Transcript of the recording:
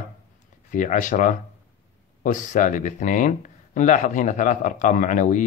في 10 أس سالب 2. نلاحظ هنا ثلاث أرقام معنوية.